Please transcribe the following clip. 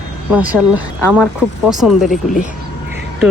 মাশাআল্লাহ, আমার খুব পছন্দের এগুলি।